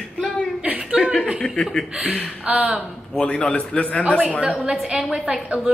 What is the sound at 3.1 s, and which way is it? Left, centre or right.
Speech, centre.